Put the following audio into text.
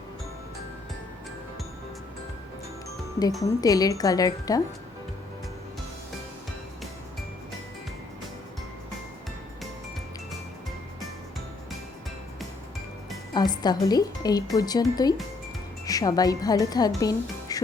দেখুন তেলের কালারটা। আজ তাহলে এই পর্যন্তই। সবাই ভালো থাকবেন।